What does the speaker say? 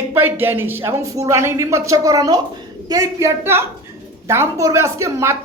পাই Danish এবং full running ডিম বাচ্চা করানো। এই পেয়ারটা দাম পড়বে আজকে মাত্র।